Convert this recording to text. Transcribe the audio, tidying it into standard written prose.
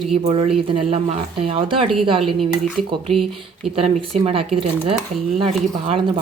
ಜೀರಿಗೆ, ಬೆಳ್ಳುಳ್ಳಿ ಇದನ್ನೆಲ್ಲ ಯಾವುದೇ ಅಡುಗೆಗಾಗಲಿ ನೀವು ಈ ರೀತಿ ಕೊಬ್ಬರಿ ಈ ಥರ ಮಿಕ್ಸಿ ಮಾಡಿ ಹಾಕಿದ್ರಿ ಅಂದ್ರೆ ಎಲ್ಲ ಅಡುಗೆ ಭಾಳ ಅಂದ್ರೆ.